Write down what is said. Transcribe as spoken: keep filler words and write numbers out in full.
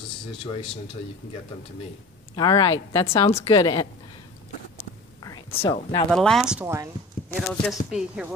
Situation until you can get them to me. All right, that sounds good. And, all right, so now the last one, it'll just be here.